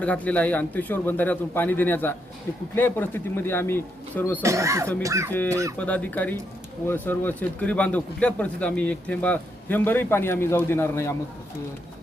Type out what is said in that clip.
घातलेला आहे अंतेश्वर बंधाऱ्यातून पाणी देण्याचा. ते कुठल्याही परिस्थितीमध्ये आम्ही सर्व संघर्ष समितीचे पदाधिकारी व सर्व शेतकरी बांधव कुठल्याच परिस्थितीत आम्ही एक थेंबरही पाणी आम्ही जाऊ देणार नाही. आम्ही.